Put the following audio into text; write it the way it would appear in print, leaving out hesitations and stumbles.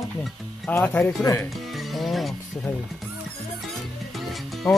네. 아, 다이렉트로? 네. 어, 진짜 다이렉트.